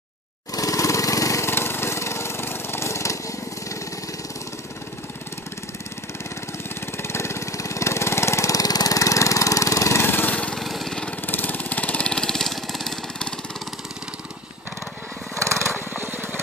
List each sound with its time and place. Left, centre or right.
0.6 s lawn mower: left
1.4 s a sound: left
7.0 s lawn mower: left
10.0 s lawn mower: left
10.6 s lawn mower: centre
11.2 s lawn mower: left; by 13.3 s centre
15.9 s vehicle: right